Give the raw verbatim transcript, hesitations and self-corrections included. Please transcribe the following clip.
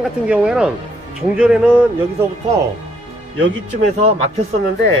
같은 경우에는 종전에는 여기서부터 여기쯤에서 막혔었는데.